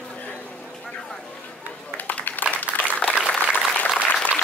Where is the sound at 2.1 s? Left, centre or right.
Left.